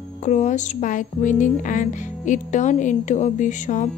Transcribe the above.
Crossed by queening and it turned into a bishop.